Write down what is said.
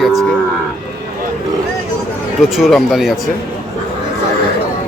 আজকে প্রচুর আমদানি আছে।